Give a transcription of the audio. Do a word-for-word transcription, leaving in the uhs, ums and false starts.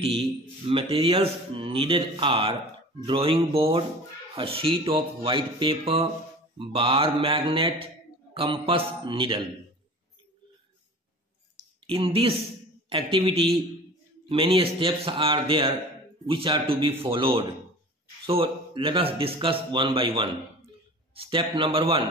Materials needed are drawing board, a sheet of white paper, bar magnet, compass needle. In this activity, many steps are there which are to be followed. So let us discuss one by one. Step number one.